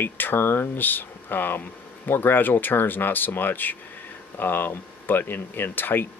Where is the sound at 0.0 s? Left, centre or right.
Left.